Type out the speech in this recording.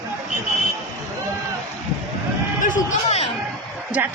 પણ શું કામ આયા?